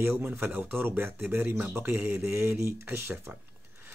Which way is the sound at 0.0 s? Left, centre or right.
Right.